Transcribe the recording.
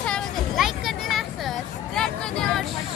Like कर देना, subscribe कर देना और।